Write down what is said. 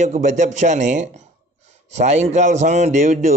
యొక్క బెతెప్షాని సాయంకాల సమయం డేవిడ్.